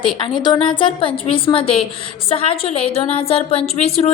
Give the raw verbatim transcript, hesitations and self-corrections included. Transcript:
आणि दोन हजार पंचवीसमध्ये सहा जुलै दोन हजार पंचवीस रोजी.